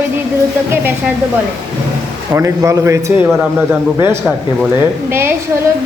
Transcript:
পরিধির দূরত্বকে ব্যাসার্ধ বলে। অনেক ভালো হয়েছে। এবার আমরা জানবো ব্যাস কাকে বলে। ব্যাস হলো।